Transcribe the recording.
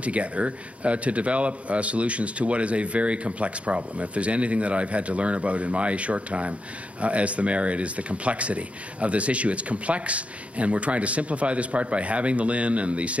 Together to develop solutions to what is a very complex problem. If there's anything that I've had to learn about in my short time as the mayor, it is the complexity of this issue. It's complex, and we're trying to simplify this part by having the LHIN and the